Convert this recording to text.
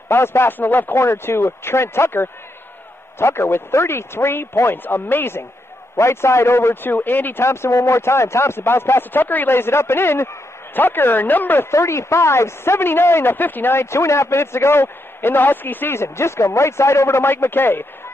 Bounce pass in the left corner to Trent Tucker. Tucker with 33 points. Amazing. Right side over to Andy Thompson one more time. Thompson bounce pass to Tucker. He lays it up and in. Tucker, number 35, 79-59, 2.5 minutes to go in the Husky season. Giscombe right side over to Mike McKay.